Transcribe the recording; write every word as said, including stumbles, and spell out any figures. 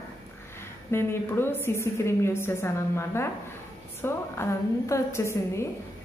నేను ఇప్పుడు CC cream use చేశాను అనమాట. సో అదంతా వచ్చేసింది.